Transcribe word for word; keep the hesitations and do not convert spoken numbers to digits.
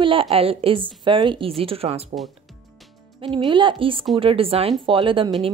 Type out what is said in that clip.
L is very easy to transport. Manimula e-scooter design follow the minimal.